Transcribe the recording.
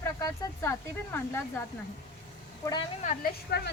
प्रकारचा जातीभेद मानला जात नाही. पुढे आम्ही मार्लेश्वर.